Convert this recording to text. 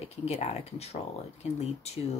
It can get out of control. It can lead to